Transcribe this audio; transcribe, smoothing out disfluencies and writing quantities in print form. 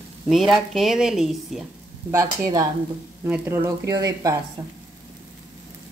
Mira qué delicia va quedando nuestro locrio de pasa.